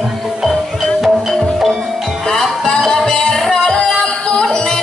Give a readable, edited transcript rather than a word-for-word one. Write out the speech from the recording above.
Abang bero lampune.